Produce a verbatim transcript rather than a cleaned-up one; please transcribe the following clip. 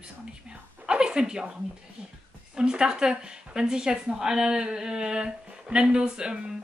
Auch nicht mehr. Aber ich finde die auch niedlich. Und ich dachte, wenn sich jetzt noch einer äh, Nendos im